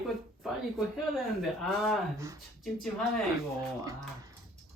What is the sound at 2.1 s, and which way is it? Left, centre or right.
Speech, centre.